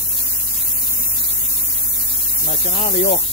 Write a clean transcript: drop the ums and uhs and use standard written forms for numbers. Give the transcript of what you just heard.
And I can hardly